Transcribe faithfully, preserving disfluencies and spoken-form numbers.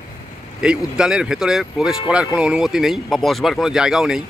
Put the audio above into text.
এই উদ্যানের ভেতরে প্রবেশ করার কোনো অনুমতি নেই বা বসবার কোনো জায়গাও নেই।